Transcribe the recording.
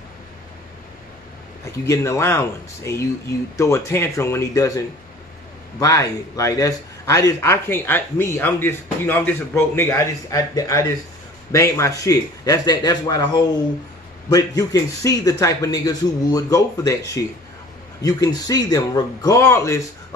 Like you get an allowance and you throw a tantrum when he doesn't buy it. Like that's, I'm just, you know, I'm just a broke nigga. I just, they ain't my shit. That's why the whole, but you can see the type of niggas who would go for that shit. You can see them regardless.